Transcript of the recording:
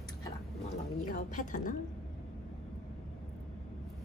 係啦，咁我留意個 pattern 啦。